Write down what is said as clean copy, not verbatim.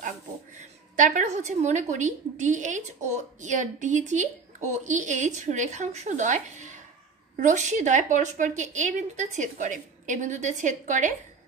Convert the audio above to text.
আঁকবো। তারপরে হচ্ছে মনে করি ডিএইচ ও ডিজি ও ইএইচ রেখাংশদ্বয় রশ্মিদ্বয় পরস্পরকে এ বিন্দুতে ছেদ করে, এ বিন্দুতে ছেদ করে।